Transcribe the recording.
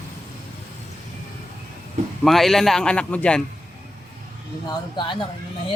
Mga ilan na ang anak mo dyan? Hindi na ako nagkaanak, hindi mahirap.